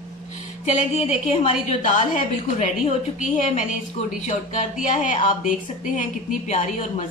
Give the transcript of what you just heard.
चलें जी, ये देखिए हमारी जो दाल है बिल्कुल रेडी हो चुकी है। मैंने इसको डिश आउट कर दिया है। आप देख सकते हैं कितनी प्यारी और मज़े।